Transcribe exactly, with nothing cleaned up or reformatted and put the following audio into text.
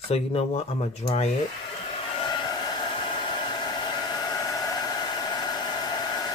So you know what? I'm gonna dry it.